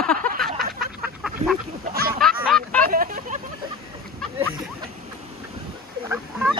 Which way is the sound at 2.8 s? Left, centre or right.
Right.